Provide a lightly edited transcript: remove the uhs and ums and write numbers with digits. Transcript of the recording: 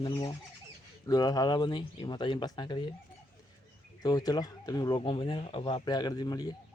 Dollar સારા બને એ માતાજીને પ્રાર્થના કરીએ. તો ચલો, તમે વ્લોગમાં બને. હવે આપણે આગળથી મળીએ.